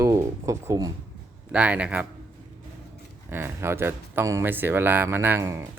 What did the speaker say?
ตู้ควบคุม ได้นะครับ เราจะต้องไม่เสียเวลามานั่ง